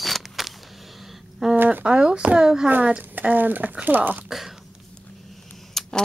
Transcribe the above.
I also had a clock.